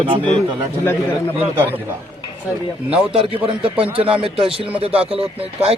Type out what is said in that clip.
नामे तलाठ्याने केलं 3 तारखेला, 9 तारखेपर्यंत पंचनामे तहसीलमध्ये दाखल होत नाही. काय?